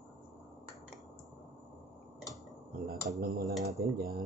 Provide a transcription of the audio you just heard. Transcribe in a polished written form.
Latag na muna natin dyan.